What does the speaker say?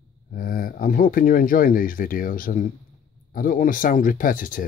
I'm hoping you're enjoying these videos, and I don't want to sound repetitive.